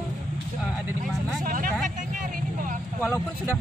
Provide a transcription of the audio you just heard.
Ada di mana gitu kan. Walaupun sudah.